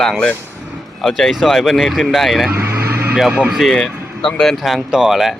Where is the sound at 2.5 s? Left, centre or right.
Right.